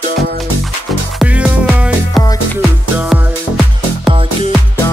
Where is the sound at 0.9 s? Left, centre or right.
Centre.